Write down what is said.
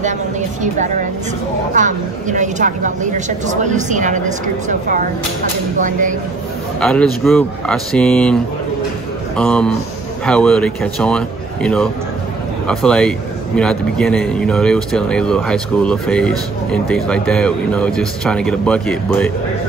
Them, only a few veterans. You talked about leadership, just what you've seen out of this group so far, how they've been blending. Out of this group, I seen how well they catch on. I feel like, at the beginning, they were still in their little high school little phase and things like that, just trying to get a bucket. But